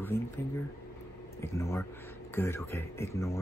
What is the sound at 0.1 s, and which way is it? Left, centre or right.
Speech, centre.